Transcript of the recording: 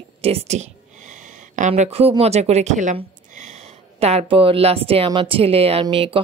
Tasty. আমরা খুব মজা করে খেলাম। তারপর লাস্টে আমার ছেলে আর মেয়ে।